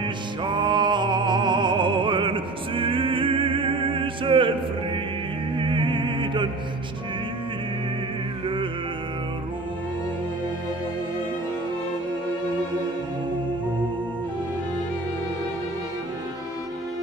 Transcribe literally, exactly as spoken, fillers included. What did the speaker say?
Schauen, süßen Frieden, stille Ruhe.